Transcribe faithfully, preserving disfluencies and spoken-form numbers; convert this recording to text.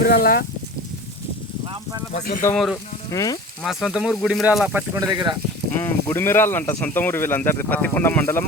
గుడిమిరాల మా సొంత ఊరు. ఉమ్? మా సొంత ఊరు గుడిమిరాల, పత్తికొండ దగ్గర. ఉమ్, గుడిమిరాళ్ళు అంట సొంత ఊరు వీళ్ళందరిది, పత్తికొండ మండలం.